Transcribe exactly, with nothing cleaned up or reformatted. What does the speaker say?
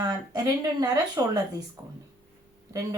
రెండున్నర షోల్డర్ తీసుకోండి. రెండు.